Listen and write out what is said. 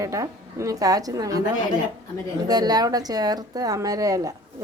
ഇനി കാച്ചുന്ന വിധം ഇതെല്ലാം കൂടെ ചേർത്ത് അമരയില.